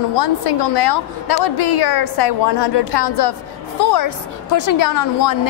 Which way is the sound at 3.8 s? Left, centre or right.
Left.